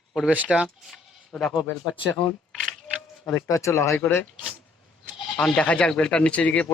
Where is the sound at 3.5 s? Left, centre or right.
Left.